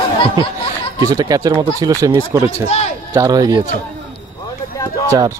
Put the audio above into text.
কিছুটা ক্যাচের মতো ছিল, সে মিস করেছে, 4 হয়ে গিয়েছে, 4।